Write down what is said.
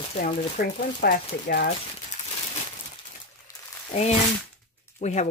The sound of the crinkling plastic, guys. And we have a